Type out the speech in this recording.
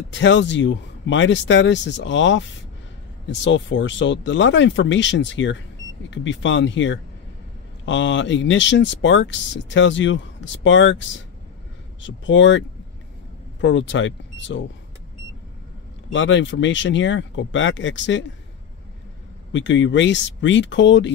It tells you Midas status is off and so forth. So a lot of information's here. It could be found here. Ignition, sparks, it tells you the sparks, support, prototype. So a lot of information here. Go back, exit. We could erase read code,